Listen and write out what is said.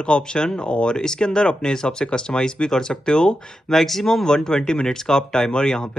का ऑप्शन, और इसके अंदर अपने हिसाब से कस्टमाइज भी कर सकते हो। मैक्सिमम 120 मिनट्स का आप टाइमर यहाँ पे।